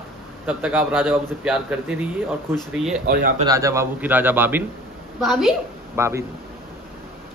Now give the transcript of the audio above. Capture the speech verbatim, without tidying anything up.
तब तक आप राजा बाबू से प्यार करते रहिए और खुश रहिए। और यहाँ पे राजा बाबू की राजा बाबिन, बाबिन बाबिन।